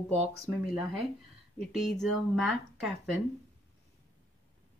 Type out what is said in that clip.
Box में मिला है। It is a MAC Caffeine.